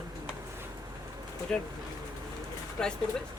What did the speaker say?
ওটার প্রাইস পড়বে।